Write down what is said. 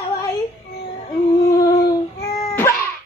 Bye.